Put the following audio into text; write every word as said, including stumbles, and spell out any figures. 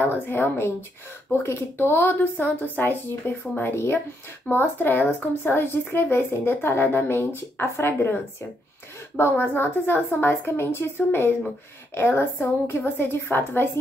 Elas realmente, porque que todo santo site de perfumaria mostra elas como se elas descrevessem detalhadamente a fragrância. Bom, as notas, elas são basicamente isso mesmo. Elas são o que você de fato vai sentir.